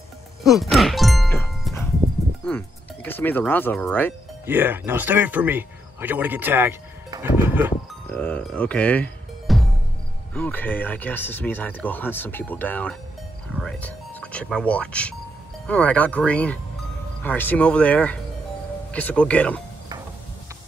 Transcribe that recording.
I guess I made the rounds over, right? Yeah, now stay away from me. I don't want to get tagged. Okay. Okay, I guess this means I have to go hunt some people down. Alright, let's go check my watch. Alright, I got green. Alright, see him over there. Guess I'll go get him.